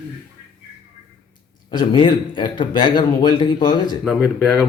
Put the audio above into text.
আচ্ছা, মেয়ের একটা ব্যাগ আর মোবাইলটা কি পাওয়া গেছে? না, মেয়ের ব্যাগ।